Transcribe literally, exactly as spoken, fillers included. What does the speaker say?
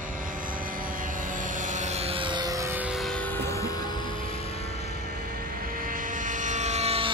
(no speech)